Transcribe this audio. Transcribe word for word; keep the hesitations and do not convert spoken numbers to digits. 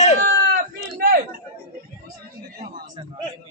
Pindah.